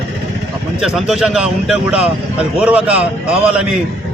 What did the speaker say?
మంచిగా సంతోషంగా ఉంటే కూడా అది ఓర్వక కావాలని.